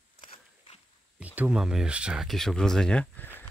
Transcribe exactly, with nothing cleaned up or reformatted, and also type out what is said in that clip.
I tu mamy jeszcze jakieś ogrodzenie.